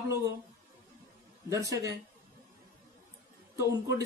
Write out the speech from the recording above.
लोग हो, दर्शक हैं, तो उनको।